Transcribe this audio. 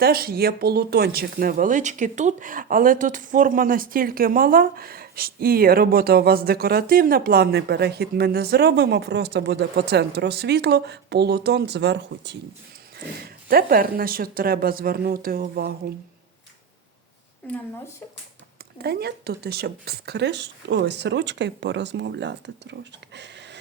Теж є полутончик невеличкий тут, але тут форма настільки мала, і робота у вас декоративна, плавний перехід ми не зробимо, просто буде по центру світло, полутон, зверху тінь. Тепер на що треба звернути увагу? На носик. Та ні, тут ще ой, з ручкою порозмовляти трошки.